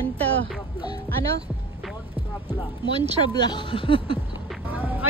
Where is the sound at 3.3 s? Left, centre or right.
Centre.